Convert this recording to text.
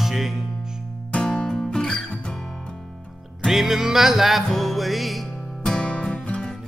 Change. Dreaming my life away.